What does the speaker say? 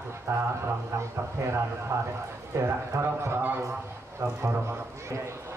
តាព្រមទាំងព្រះថេរានុត្ថេរៈ គោរពព្រះអង្គ សូមគោរព។